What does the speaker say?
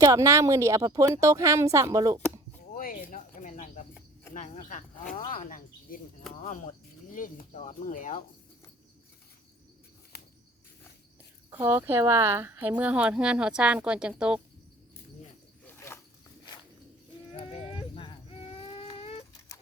จอบหน้ามือเดียวผัดพ้นโต๊ะห้ามซ้ำบ่ลูก โอ้ยเนาะก็แม่นนั่งกับนั่งเนาะค่ะอ๋อนั่งดินอ๋อหมดลิ้นตอดมึงแล้ว ขอแค่ว่าให้เมื่อหอดเฮือนหอดซ่านก่อนจังตก เนี่ย แบะมา